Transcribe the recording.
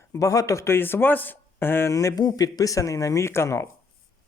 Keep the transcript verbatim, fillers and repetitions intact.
Багато хто із вас е, не був підписаний на мій канал.